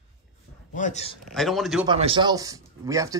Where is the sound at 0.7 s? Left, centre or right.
Left.